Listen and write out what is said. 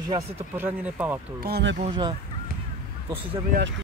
Já si to pořádně nepamatuju. Pane bože. To si ze mě děláš.